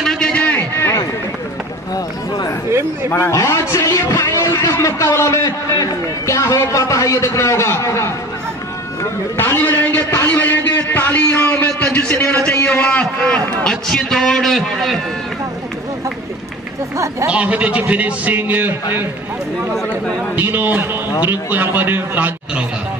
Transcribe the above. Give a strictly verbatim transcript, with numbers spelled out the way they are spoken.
ना किया जाए। और चलिए फाइनल का मुकाबला में क्या हो पाता है ये देखना होगा। ताली बजाएंगे, ताली बजाएंगे, तालियों में कंजूसी नहीं होना चाहिए। वाह, अच्छी दौड़, बहुत अच्छी फिनिशिंग, तीनों ग्रुप को यहाँ पर राज होगा।